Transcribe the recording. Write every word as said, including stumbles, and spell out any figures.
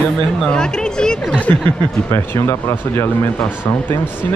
Mesmo não. Eu acredito. E pertinho da praça de alimentação tem um.